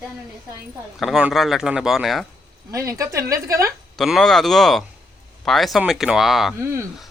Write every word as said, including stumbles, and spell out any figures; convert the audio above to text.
సాయంకాలం. కనుక ఉండ్రాళ్ళు ఎట్లా ఉన్నాయి, బాగున్నాయా? నేను ఇంకా తినలేదు కదా. తిన్నావుగా, అదిగో పాయసం ఎక్కినవా? మ్మ్.